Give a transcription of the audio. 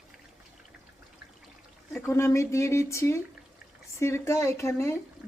এখন আমি দিয়ে দিচ্ছি সিরকা। এখানে।